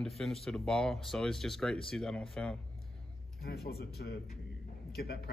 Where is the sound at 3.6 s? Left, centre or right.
Left.